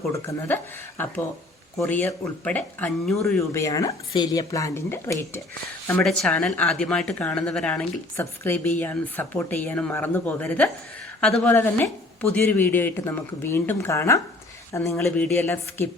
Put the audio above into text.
കൊടുക്കുന്നത്. അപ്പോൾ കൊറിയർ ഉൾപ്പെടെ 500 രൂപയാണ് സേലിയ പ്ലാന്റിന്റെ റേറ്റ്. നമ്മുടെ ചാനൽ ആദ്യമായിട്ട് കാണുന്നവരാണെങ്കിൽ സബ്സ്ക്രൈബ് ചെയ്യാനും സപ്പോർട്ട് ചെയ്യാനും മറന്നു പോകരുത്. അതുപോലെ തന്നെ പുതിയൊരു വീഡിയോ ആയിട്ട് നമുക്ക് വീണ്ടും കാണാം. നിങ്ങൾ വീഡിയോ എല്ലാം സ്കിപ്പ്